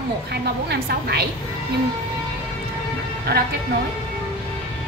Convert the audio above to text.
1 2 3 4 5 6 7, nhưng nó đã kết nối.